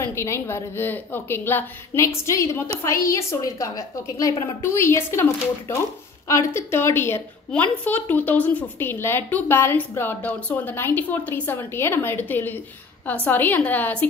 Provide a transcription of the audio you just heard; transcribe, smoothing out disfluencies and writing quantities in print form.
29 வருது. ஓகேங்களா? நெக்ஸ்ட் இது மொத்தம் 5 இயர்ஸ் சொல்லியிருக்காங்க. ஓகேங்களா? இப்போ நம்ம 2 இயர்ஸ்க்கு நம்ம போட்டுட்டோம். அடுத்து third year 1/4/2015 to balance brought down. So அந்த 94,370 நம்ம எடுத்து எழுதி, சாரி, அந்த